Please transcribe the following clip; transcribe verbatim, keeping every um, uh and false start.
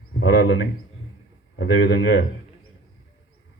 పాడాలని, అదేవిధంగా.